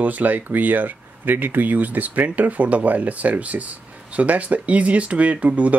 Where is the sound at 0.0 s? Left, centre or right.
Right.